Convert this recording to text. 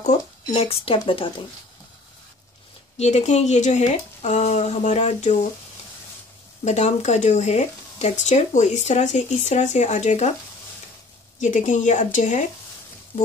आपको next step बताते हैं। ये देखें, ये जो है हमारा जो बादाम का जो है टेक्सचर वो इस तरह से आ जाएगा। ये देखें, ये अब जो है वो।